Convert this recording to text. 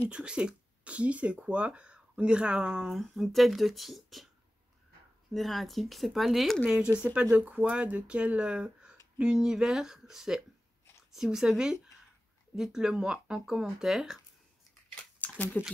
Du tout, c'est qui, c'est quoi? On dirait une tête de tique. On dirait un tique, c'est pas laid, mais je sais pas de quoi, de quel univers c'est. Si vous savez, dites-le moi en commentaire. Ça me fait plaisir.